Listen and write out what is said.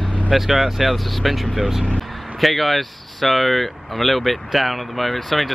Let's go out and see how the suspension feels. Okay guys, so I'm a little bit down at the moment. Something just